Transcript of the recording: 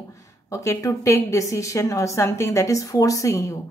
okay, to take decision or something that is forcing you.